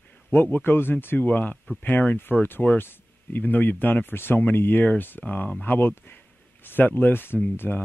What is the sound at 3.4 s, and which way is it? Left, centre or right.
Speech, left.